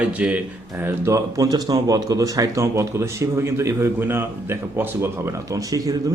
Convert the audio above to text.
যে 50তম পদ কত, 60তম পদ কত, সেভাবে কিন্তু এভাবে গুণা দেখা পসিবল হবে না। তখন সেই ক্ষেত্রে তুমি